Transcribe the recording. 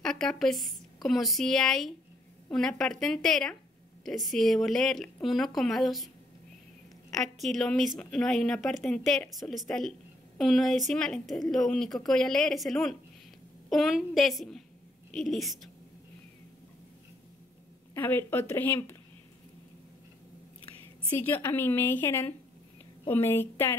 Acá pues como sí hay una parte entera, entonces sí debo leerla, 1,2. Aquí lo mismo, no hay una parte entera, solo está el 1 decimal, entonces lo único que voy a leer es el 1, un décimo, y listo. A ver, otro ejemplo. Si a mí me dijeran o me dictaran